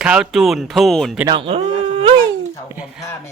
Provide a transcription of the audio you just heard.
ขาวจูนพูนพี่น้องเอ้ย เขาห่วมผ้าแม่